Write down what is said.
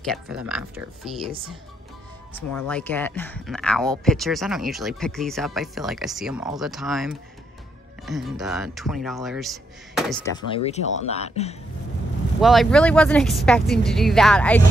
Get for them after fees. It's more like it. And the owl pictures, I don't usually pick these up. I feel like I see them all the time. And $20 is definitely retail on that. Well, I really wasn't expecting to do that. I